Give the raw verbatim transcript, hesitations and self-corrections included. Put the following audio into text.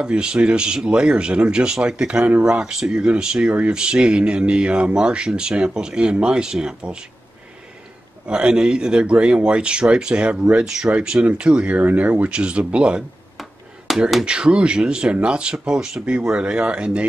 Obviously, there's layers in them, just like the kind of rocks that you're gonna see or you've seen in the uh, Martian samples and my samples. Uh, and they, they're gray and white stripes. They have red stripes in them too here and there, which is the blood. They're intrusions. They're not supposed to be where they are, and they